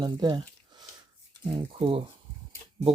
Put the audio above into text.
그.